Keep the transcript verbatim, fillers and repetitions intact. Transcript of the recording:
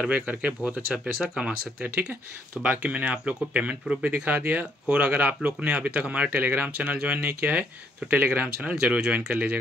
सर्वे करके बहुत अच्छा पैसा कमा सकते हैं, ठीक है। तो बाकी मैंने आप लोग को पेमेंट प्रूफ भी दिखा दिया, और अगर आप लोग ने अभी तक हमारा Telegram channel join नहीं किया है तो टेलीग्राम चैनल जरूर ज्वाइन कर लीजिएगा।